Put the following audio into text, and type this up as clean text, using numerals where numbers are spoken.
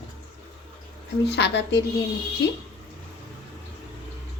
আমি সাদা তেল নিয়ে নিচ্ছি।